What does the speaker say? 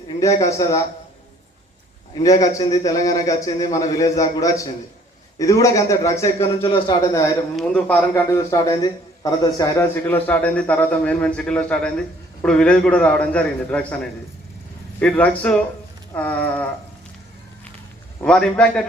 ఇండియాకి వస్తుందా? ఇండియాకి వచ్చింది, తెలంగాణకి వచ్చింది, మన విలేజ్ దాకా కూడా వచ్చింది. ఇది కూడా అంతే. డ్రగ్స్ ఎక్కడి నుంచో స్టార్ట్ అయింది. ముందు ఫారెన్ కంట్రీలో స్టార్ట్ అయింది, తర్వాత హైదరాబాద్ సిటీలో స్టార్ట్ అయింది, తర్వాత మెయిన్ మెయిన్ సిటీలో స్టార్ట్ అయింది, ఇప్పుడు విలేజ్ కూడా రావడం జరిగింది డ్రగ్స్ అనేది. ఈ డ్రగ్స్ వారి ఇంపాక్ట్.